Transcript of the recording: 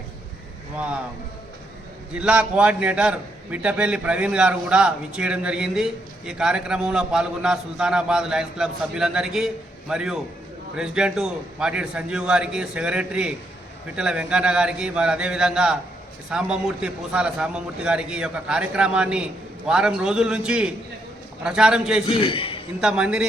జిల్లా కోఆర్డినేటర్ మిట్టపల్లి ప్రవీణ్ గారు కూడా విచ్చేయడం జరిగింది. ఈ కార్యక్రమంలో పాల్గొన్న సుల్తానాబాద్ లయన్స్ క్లబ్ సభ్యులందరికీ మరియు ప్రెసిడెంటు మాటేటి సంజీవ్ గారికి, సెక్రటరీ పిట్టల వెంకన్న గారికి, మరి అదేవిధంగా సాంబమూర్తి పూసాల సాంబమూర్తి గారికి ఈ యొక్క కార్యక్రమాన్ని వారం రోజుల నుంచి ప్రచారం చేసి ఇంతమందిని.